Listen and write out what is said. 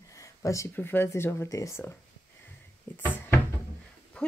But she prefers it over there, so it's.